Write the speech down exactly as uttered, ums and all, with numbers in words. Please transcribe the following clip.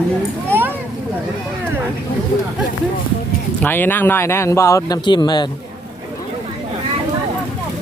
ไหนนั่งหน่อยนะบ่เอาน้ำจิ้มมา.